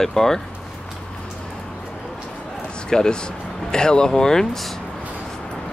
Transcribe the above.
Light bar. He's got his hella horns.